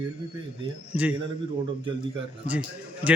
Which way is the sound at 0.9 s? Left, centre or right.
Centre.